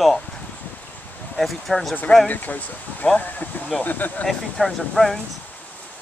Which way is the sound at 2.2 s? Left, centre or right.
Left.